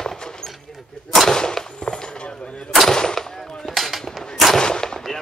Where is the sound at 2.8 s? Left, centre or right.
Centre.